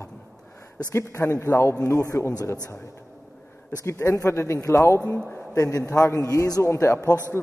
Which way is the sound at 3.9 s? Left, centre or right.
Left.